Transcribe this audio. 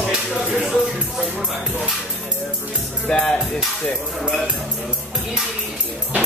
That is sick.